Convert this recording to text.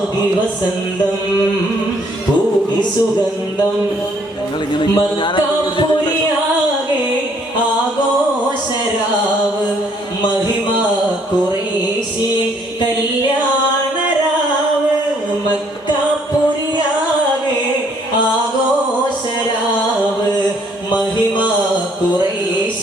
വസന്തം പൂകി സുഗന്ധം മക്കാപുരിയാകെ ആഘോഷരാവ് മഹിമ ഖുറൈശി കല്യാണരാവ്. മക്കാപുരിയാകെ ആഘോഷരാവ് മഹിമ ഖുറൈശി.